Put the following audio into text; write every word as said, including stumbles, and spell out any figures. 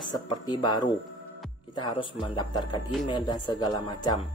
Seperti baru. Kita harus mendaftarkan email dan segala macam.